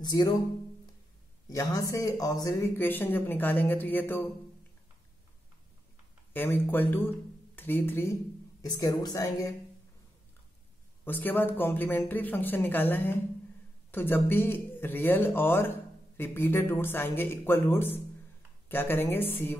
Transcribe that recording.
0। यहाँ से auxiliary equation जब निकालेंगे तो ये तो m equal to 3 3 इसके रूट्स आएंगे। उसके बाद कॉम्प्लीमेंट्री फंक्शन निकालना है, तो जब भी रियल और रिपीटेड रूट्स आएंगे, इक्वल रूट्स, क्या करेंगे?